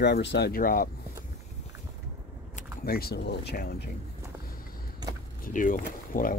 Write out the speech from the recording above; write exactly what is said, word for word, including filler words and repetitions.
Driver's side drop makes it a little challenging to do what I